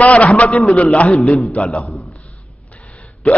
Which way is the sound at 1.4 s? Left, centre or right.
Left.